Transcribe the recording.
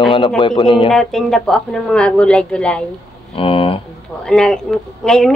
Anong hanap buhay po ninyo? Tinda po ako ng mga gulay-gulay. Po. Ngayon.